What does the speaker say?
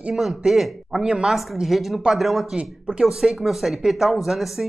E manter a minha máscara de rede no padrão aqui, porque eu sei que o meu CLP está usando esse